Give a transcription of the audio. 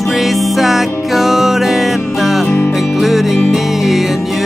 Recycled in, including me and you.